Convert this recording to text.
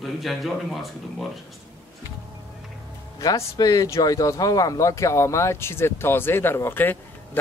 جنجال ما است که دنبالش هستیم. غصب جایدادها و املاک عامه چیز تازه در واقع.